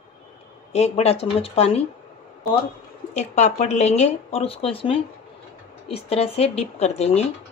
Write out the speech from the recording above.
1 बड़ा चम्मच पानी और एक पापड़ लेंगे और उसको इसमें इस तरह से डिप कर देंगे।